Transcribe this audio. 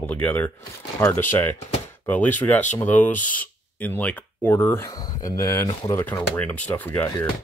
Together. Hard to say. But at least we got some of those in like order. And then what other kind of random stuff we got here?